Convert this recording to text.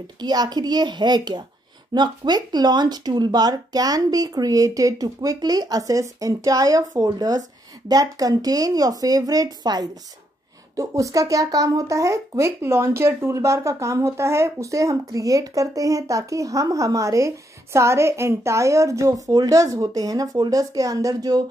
कि आखिर ये है क्या। Now quick launch toolbar can be created to quickly access entire folders that contain your favorite files. तो उसका क्या काम होता है, quick launcher toolbar का काम होता है, उसे हम क्रिएट करते हैं ताकि हम हमारे सारे एंटायर जो फोल्डर्स होते हैं ना, फोल्डर्स के अंदर जो